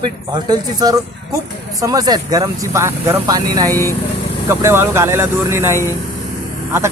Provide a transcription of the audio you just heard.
हॉस्टेलची सर खूप समस्या आहेत. गरम पाणी नाही, कपडे वाळू घालायला दोरणी नाही. आता.